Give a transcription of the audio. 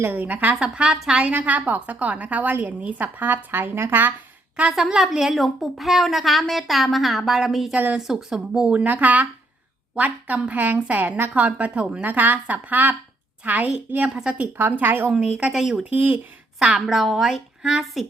เลยนะคะ สภาพใช้นะคะ บอกซะก่อนนะคะว่าเหรียญนี้สภาพใช้นะคะ ค่ะสำหรับเหรียญหลวงปู่แพ้วนะคะ เมตตามหาบารมีเจริญสุขสมบูรณ์นะคะ วัดกำแพงแสนนครปฐมนะคะ สภาพใช้เลี่ยมพลาสติกพร้อมใช้องค์นี้ก็จะอยู่ที่ 350